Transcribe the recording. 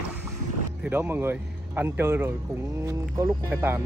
Thì đó mọi người, ăn chơi rồi cũng có lúc phải tàn.